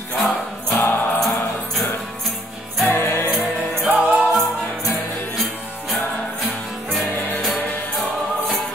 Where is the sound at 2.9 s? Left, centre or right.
Left.